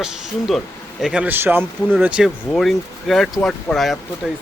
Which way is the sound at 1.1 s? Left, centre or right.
Centre.